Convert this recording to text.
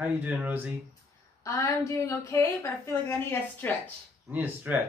How are you doing, Rosie? I'm doing okay, but I feel like I need a stretch. You need a stretch.